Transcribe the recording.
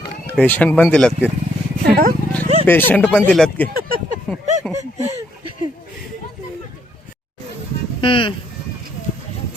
Patient पण दिल्यात की, पेशंट पण दिल्यात की. हम्म.